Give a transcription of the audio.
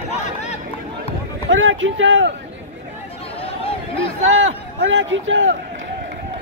अरे खिच्छ। अरे खिच्छ।